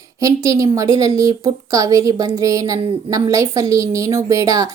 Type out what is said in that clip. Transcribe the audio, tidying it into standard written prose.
ಹೆಂಡತಿ ನಿಮ್ಮ ಮಡಿಲಲ್ಲಿ ಪುಟ್ಟ ಕಾವೇರಿ ಬಂದರೆ ನಮ್ಮ ಲೈಫಲ್ಲಿ ಇನ್ನೇನೂ ಬೇಡ.